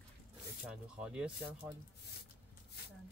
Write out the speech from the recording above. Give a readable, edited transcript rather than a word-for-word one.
یه چندو خالی است، چند خالی.